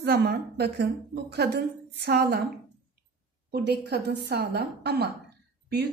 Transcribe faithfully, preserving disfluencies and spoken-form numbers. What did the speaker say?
Zaman bakın bu kadın sağlam. Buradaki kadın sağlam ama büyük.